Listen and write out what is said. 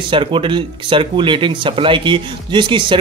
Circulating supply की, जिसकी।